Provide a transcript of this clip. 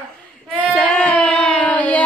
So, yeah.